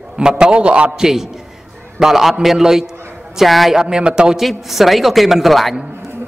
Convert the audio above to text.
ម៉ូតូក៏អត់ជិះ ដល់អត់មានលុយចាយ អត់មានម៉ូតូជិះ ស្រីក៏គេមិនស្រឡាញ់។